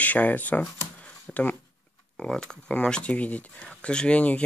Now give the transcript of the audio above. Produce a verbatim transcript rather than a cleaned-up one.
Это вот, как вы можете видеть. К сожалению, я